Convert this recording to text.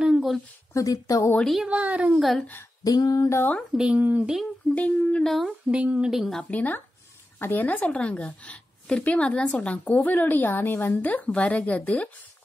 வாருங்கள், குதித்த ஓடி வாருங்கள், ding dong ding ding ding dong ding ding. அப்படின்னா அது என்ன சொல்றாங்க? திருப்பியும் அதுதான் சொல்றாங்க. கோவிலோட யானை வந்து வருகிறது.